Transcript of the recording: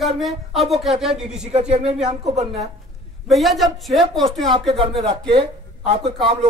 घर में, अब वो कहते हैं डीडीसी का चेयरमैन भी हमको बनना है। भैया, जब 6 पोस्टें आपके घर में रख के आपको काम।